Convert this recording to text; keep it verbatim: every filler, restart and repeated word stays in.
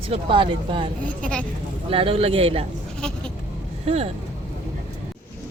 पप्पा आलेत बाहेर लाडवला घ्यायला. हं.